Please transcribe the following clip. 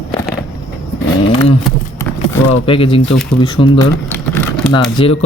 Wow, প্যাকেজিংটাও খুবই সুন্দর। না, যেরকম।